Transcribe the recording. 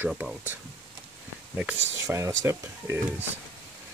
Drop out. Next final step is